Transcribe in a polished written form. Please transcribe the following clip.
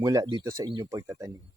Mula dito sa inyong pagtatanim.